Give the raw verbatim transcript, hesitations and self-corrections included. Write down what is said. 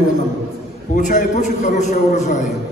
Получают очень хорошие урожаи.